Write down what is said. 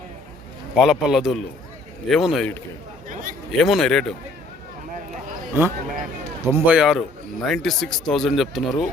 పాలపల్ల దూళ్ళు. ఏమున్నాయి వీటికి? ఏమున్నాయి రేటు? 96, 96,000 చెప్తున్నారు.